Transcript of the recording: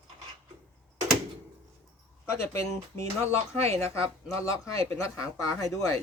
ก็จะเป็นมีน็อตล็อกให้นะครับน็อตล็อกให้เป็นน็อตหางปลาให้ด้วย